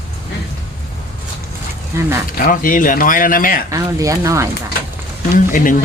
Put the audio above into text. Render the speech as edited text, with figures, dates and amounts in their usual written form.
นั่นน่ะ เอาทีนี้เหลือน้อยแล้วนะแม่ เอาเหลือหน่อยบาด ไอหนึ่ง